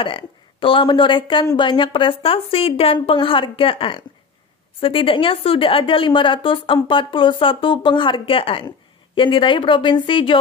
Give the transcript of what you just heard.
Barat telah menorehkan banyak prestasi dan penghargaan. Setidaknya sudah ada 541 penghargaan yang diraih Provinsi Jawa.